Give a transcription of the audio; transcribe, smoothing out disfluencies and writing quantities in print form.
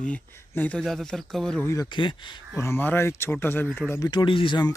नहीं तो ज़्यादातर कवर हो ही रखे। और हमारा एक छोटा सा बिटोड़ा, बिटोड़ी जिसे हम।